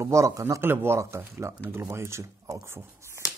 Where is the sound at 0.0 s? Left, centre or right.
Right.